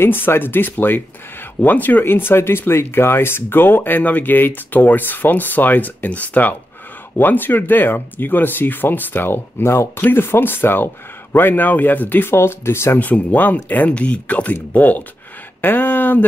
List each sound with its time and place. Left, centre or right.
0.0 s speech: left
13.0 s speech: left